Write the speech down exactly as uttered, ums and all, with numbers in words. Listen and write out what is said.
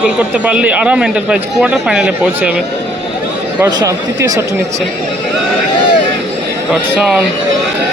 গোল করতে পারলে আরাম এন্টারপ্রাইজ কোয়ার্টার ফাইনালে পৌঁছে যাবে। গডসন তৃতীয় শট নিচ্ছে। গডসন।